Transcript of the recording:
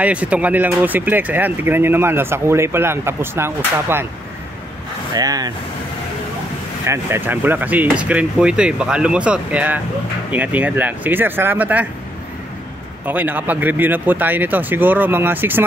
Ayos itong kanilang Rusiflex. Ayan, tignan nyo naman, sa kulay pa lang, tapos na ang usapan. Ayan. Ayan, tatsahan ko lang kasi screen po ito eh, baka lumusot. Kaya ingat-ingat lang. Sige sir, salamat ha. Okay, nakapag-review na po tayo nito. Siguro mga 6 months.